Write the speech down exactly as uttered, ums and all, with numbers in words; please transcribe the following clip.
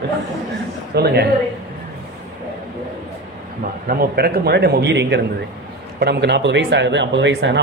சொல்லுங்க. ஆமாம், நம்ம பிறக்க முன்னாடி நம்ம உயிர் எங்கே இருந்தது? இப்போ நமக்கு நாற்பது வயசு ஆகுது, ஐம்பது வயசு ஆனா.